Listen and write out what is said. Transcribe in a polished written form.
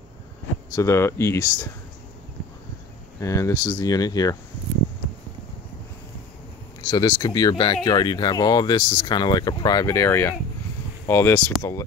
To the east. And this is the unit here. So this could be your backyard. You'd have all this is kind of like a private area. All this with the